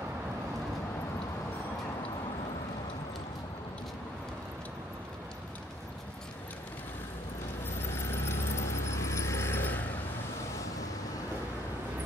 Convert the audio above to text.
(no speech)